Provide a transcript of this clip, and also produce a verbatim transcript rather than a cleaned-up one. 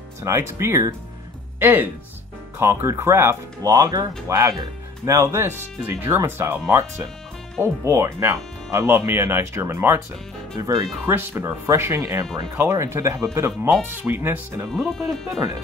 Tonight's beer is Concord Craft Lager Lager. Now this is a German-style Märzen. Oh boy, now, I love me a nice German Märzen. They're very crisp and refreshing, amber in color, and tend to have a bit of malt sweetness and a little bit of bitterness.